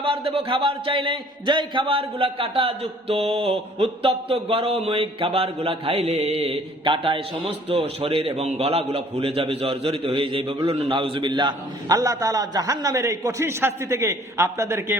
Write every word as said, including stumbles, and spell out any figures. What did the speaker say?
খাবার দেব খাবার চাইলে, যেই খাবারগুলা কাঁটা যুক্ত উত্তপ্ত গরম ওই খাবারগুলা খাইলে কাটায় সমস্ত শরীর এবং গলাগুলা ফুলে যাবে, জর্জরিত হয়ে যাবে। বলুন নাউজুবিল্লাহ। আল্লাহ তাআলা জাহান্নামের এই কঠিন শাস্তি থেকে আপনাদেরকে।